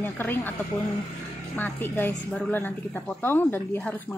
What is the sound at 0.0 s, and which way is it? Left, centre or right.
Speech, left.